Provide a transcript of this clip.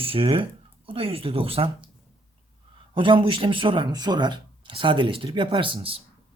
O da %90. Hocam bu işlemi sorar mı? Sorar. Sadeleştirip yaparsınız.